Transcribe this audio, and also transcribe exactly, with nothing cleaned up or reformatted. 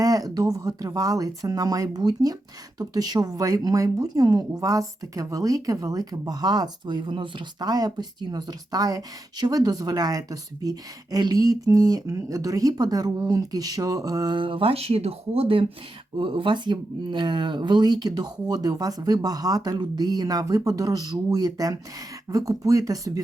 Довготривалий, це на майбутнє, тобто, що в майбутньому у вас таке велике-велике багатство, і воно зростає постійно, зростає, що ви дозволяєте собі елітні, дорогі подарунки, що е, ваші доходи, у вас є е, великі доходи, у вас ви багата людина, ви подорожуєте, ви купуєте собі.